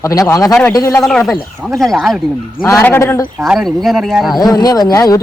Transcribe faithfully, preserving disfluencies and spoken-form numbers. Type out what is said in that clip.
അപ്പൊ പിന്നെ കോൺഗ്രസ്സുകാർ വെട്ടിക്കില്ലാത്തോണ്ട് കുഴപ്പമില്ല. കോൺഗ്രസ് ആരെ വെട്ടിക്കൊണ്ട്? ആരെ കണ്ടിട്ടുണ്ട്? ആരെ? നിങ്ങൾക്കറിയാം. അത് പിന്നെ ഞാൻ.